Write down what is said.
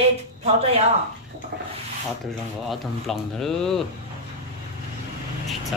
Thọ cho giờ. Ở từ trong ở tầm lòng nữa.